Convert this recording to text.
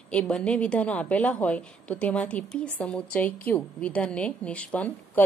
એ બંને વિધાનો આપેલા હોય તો તેમાંથી પી સમુચ્ચય ક્યુ વિધાનને નિષ્પન્ન.